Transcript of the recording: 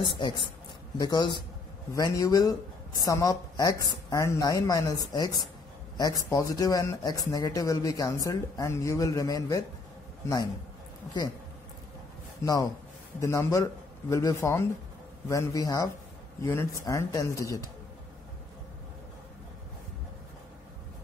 X, because when you will sum up x and 9 minus x, x positive and x negative will be cancelled and you will remain with 9. Okay, now the number will be formed when we have units and tens digit.